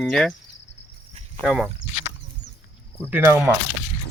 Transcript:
இங்கே. ஆமாம், குட்டி நாகம்மா.